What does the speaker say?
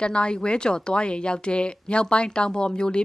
တနာရီခွဲကျော်သွားရင်ရောက်တဲ့ မြောက်ပိုင်းတောင်ပေါ်မြို့လေး။